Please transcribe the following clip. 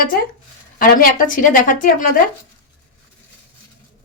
গেছে। আর আমি একটা ছিঁড়ে দেখাচ্ছি আপনাদের।